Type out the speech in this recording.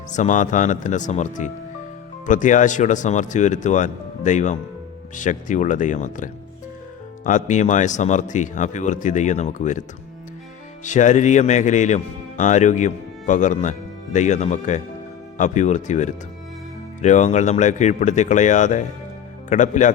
സമാധാനത്തിന്റെ സമൃദ്ധി, പ്രത്യാശയുടെ സമൃദ്ധി വരുത്തുവാൻ ദൈവം ശക്തിയുള്ള ദൈവമത്രേ. ആത്മീയമായ സമൃദ്ധി, അഭിവൃദ്ധി ദൈവം നമുക്ക് വരുത്തും. ശാരീരിക മേഖലയിലും ആരോഗ്യം പകർന്ന് ദൈവം നമുക്ക് അഭിവൃദ്ധി വരുത്തും. രോഗങ്ങൾ നമ്മളെ കീഴ്പ്പെടുത്തി കളയാതെ കിടപ്പിലാക്കി.